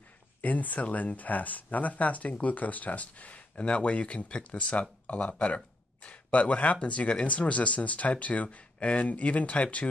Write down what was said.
insulin test, not a fasting glucose test. And that way you can pick this up a lot better. But what happens, you got insulin resistance, type 2, and even type 2